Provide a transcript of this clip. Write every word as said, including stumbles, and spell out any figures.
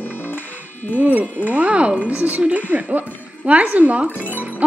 Whoa, wow, this is so different. What? Why is it locked?